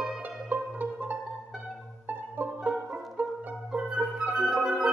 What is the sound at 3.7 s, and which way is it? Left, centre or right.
Music, right.